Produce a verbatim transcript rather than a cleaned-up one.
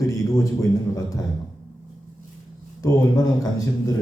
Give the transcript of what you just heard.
이루어지고 있는 것 같아요. 또 얼마나 관심들을.